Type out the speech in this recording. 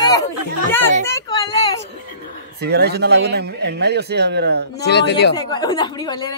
Ya sé cuál es. Si hubiera hecho una laguna en medio, sí hubiera. No, ¿Sí le entendió? Ya sé cuál, una frijolera.